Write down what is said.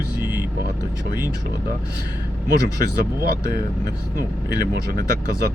І багато чого іншого. Да. Можемо щось забувати, не, ну, або може не так казати.